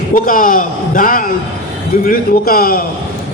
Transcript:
ఒక.